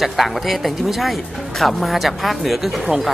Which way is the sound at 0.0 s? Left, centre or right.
Centre.